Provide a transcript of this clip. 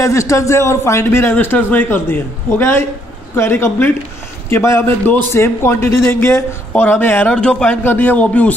Resistance है और find भी रेजिस्टेंस में ही करनी है। हो गया क्वेरी कंप्लीट कि भाई हमें दो सेम क्वांटिटी देंगे और हमें एरर जो फाइंड करनी है वो भी।